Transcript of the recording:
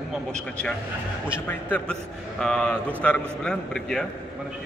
Umuman boshqacha. O'sha paytda biz do'stlarimiz bilan birga mana shu.